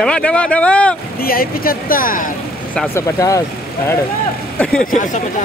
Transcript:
दवा दवा दवा। DI 75। 750। 750।